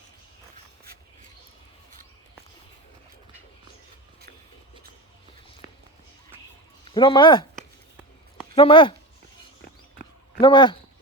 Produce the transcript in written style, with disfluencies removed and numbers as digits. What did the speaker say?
พี่น้องมา พี่น้องมา พี่น้องมา